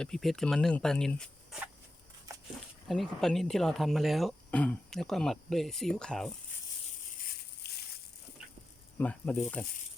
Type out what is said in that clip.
พี่เพชรจะมานึ่งปลานิล อันนี้คือปลานิลที่เราทำมาแล้ว แล้วก็หมักด้วยซีอิ๊วขาว มาดูกัน